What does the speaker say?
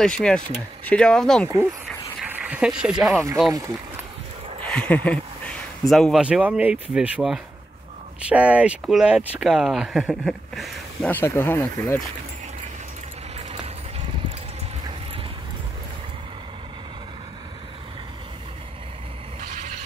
Śmieszne. Siedziała w domku. Siedziała w domku. Zauważyła mnie i wyszła. Cześć, kuleczka. Nasza kochana kuleczka.